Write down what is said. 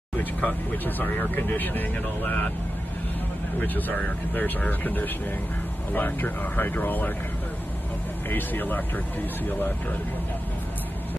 Which is our air conditioning and all that. Which is there's our air conditioning, electric, hydraulic, AC electric, DC electric.